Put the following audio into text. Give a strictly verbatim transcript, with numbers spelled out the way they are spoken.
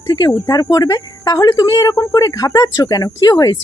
থেকে উদ্ধার করবে। তাহলে তুমি এরকম করে ঘাবড়াচ্ছ কেন? কি হয়েছে?